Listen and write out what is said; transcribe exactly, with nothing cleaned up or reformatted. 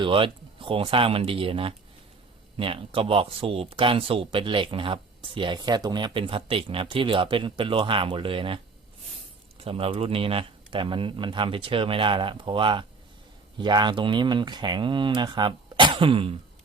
ถือว่าโครงสร้างมันดีเลยนะ เนี่ยกระบอกสูบก้านสูบเป็นเหล็กนะครับ เสียแค่ตรงนี้เป็นพลาสติกนะครับ ที่เหลือเป็นเป็นโลหะหมดเลยนะ สำหรับรุ่นนี้นะ แต่มันมันทำ pressure ไม่ได้แล้ว เพราะว่า ยางตรงนี้มันแข็งนะครับ